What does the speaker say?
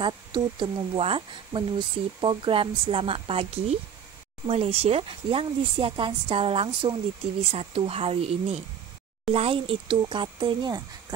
Satu temu bual menerusi program Selamat Pagi Malaysia yang disiarkan secara langsung di TV1 hari ini. Selain itu, katanya,